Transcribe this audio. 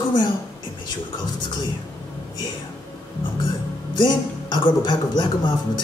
Around and make sure the coast is clear. Yeah, I'm good. Then I grab a pack of Black Mile from the